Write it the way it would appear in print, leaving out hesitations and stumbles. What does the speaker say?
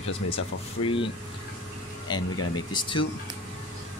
Just Melissa for free, and we're gonna make this two.